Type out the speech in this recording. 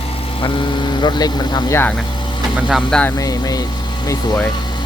มันรถเล็กมันทำยากนะ มันทำได้ไม่สวย